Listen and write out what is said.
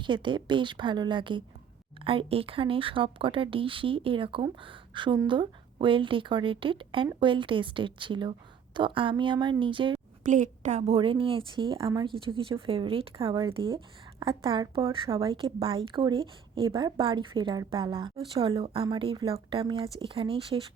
খেতে বেশ ভালো লাগে। আর এখানে সব কটা ডিশই এরকম সুন্দর, well decorated and well tasted ছিল। তো আমি আমার নিজের প্লেটটা ভরে নিয়েছি আমার কিছু কিছু ফেভারিট খাবার দিয়ে, আর তারপর সবাইকে বাই করে এবার বাড়ি ফেরার পালা। তো চলো, আমার এই ভ্লগটা আমি আজ এখানেই শেষ।